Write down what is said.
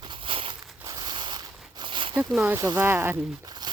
จักหน่อยก็ว่าอัน